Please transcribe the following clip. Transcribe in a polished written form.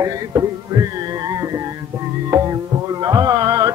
तुम्हें।